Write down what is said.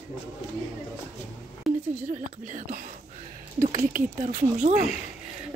كنا تنجريو على قبل هادو دوك اللي كيداروا في المجوره.